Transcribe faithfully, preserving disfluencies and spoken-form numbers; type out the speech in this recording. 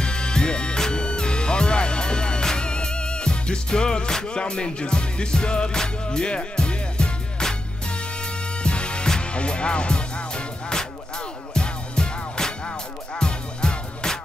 Yeah. Alright. Disturbed, Sound Ninjas. Disturbed, yeah. And we're out.